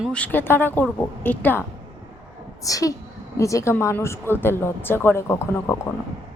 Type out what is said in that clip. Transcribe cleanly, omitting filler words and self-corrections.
মানুষকে তাড়া করব, এটা ছি, নিজেকে মানুষ বলতে লজ্জা করে কখনো কখনো।